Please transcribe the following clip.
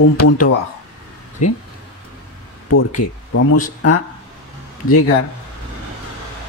Un punto bajo, ¿sí? Porque vamos a llegar.